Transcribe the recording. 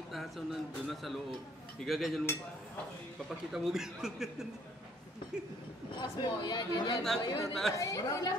Taso nandun na sa loob. Igaganyan mo. Papakita mo. Taas mo, yan, ganyan. Taas, Ayun, taas. ayun, ayun.